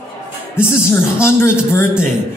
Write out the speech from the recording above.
This is her 100th birthday.